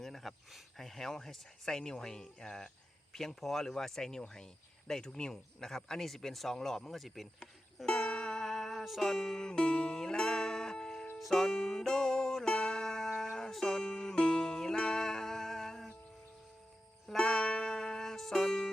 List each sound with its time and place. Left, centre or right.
0.0 s speech: centre
7.9 s music: centre
17.1 s music: centre